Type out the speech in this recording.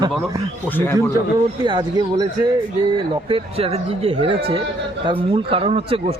বলো। মিঠুন চক্রবর্তী আজকে বলেছে যে লকেট চ্যাটার্জি যে হেরেছে তার মূল কারণ হচ্ছে গোষ্ঠী।